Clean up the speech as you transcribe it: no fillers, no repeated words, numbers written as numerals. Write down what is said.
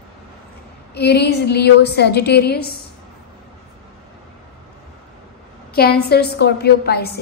Aries, Leo, Sagittarius, Cancer, Scorpio, Pisces.